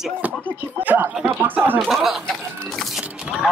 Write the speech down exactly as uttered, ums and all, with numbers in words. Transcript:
어떻게 기뻐? 자, 박수 하세요.